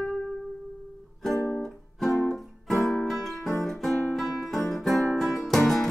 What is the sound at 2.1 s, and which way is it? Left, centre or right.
Music, left.